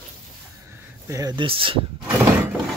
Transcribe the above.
They had this.